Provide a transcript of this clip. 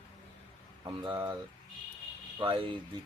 আমরা প্রায় 2।